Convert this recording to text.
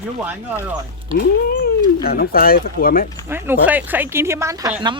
ขียวหวานก็อร่อย น้องทรายสักหัวไหม ไม่หนูเคยกินที่บ้านผัดน้ำ